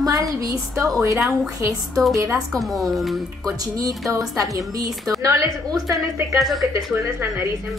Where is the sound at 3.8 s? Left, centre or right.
Right.